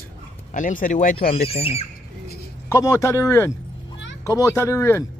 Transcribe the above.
And them say the white one better. Come out of the rain. Come out of the rain.